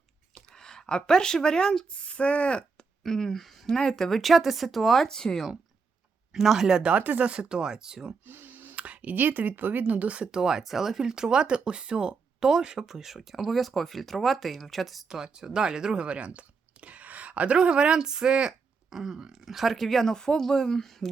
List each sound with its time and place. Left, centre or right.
0.5 s speech: centre
1.9 s speech: left
3.0 s a woman's voice: centre
6.3 s speech: centre
6.9 s speech: right; by 8.1 s centre
8.3 s a sound: right
8.7 s speech: right
10.3 s speech: centre
15.1 s speech: centre